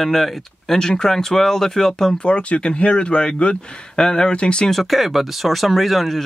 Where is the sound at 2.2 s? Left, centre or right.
Left.